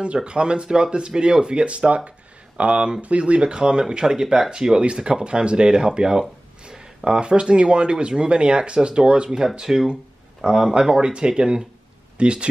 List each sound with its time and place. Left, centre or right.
0.0 s speech: right
2.0 s a sound: right
3.0 s speech: right
5.9 s speech: right
6.6 s a sound: right
7.2 s speech: right